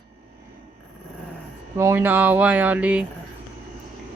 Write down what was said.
Huwag mo inaaway, Ali.